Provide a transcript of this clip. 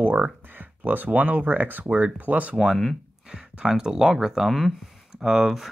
4 plus 1 over x squared plus 1 times the logarithm of